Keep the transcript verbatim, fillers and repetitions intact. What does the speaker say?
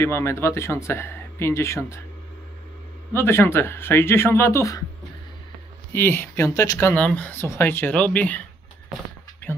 Mamy dwa tysiące pięćdziesiąt, dwa tysiące sześćdziesiąt watów i piąteczka nam, słuchajcie, robi.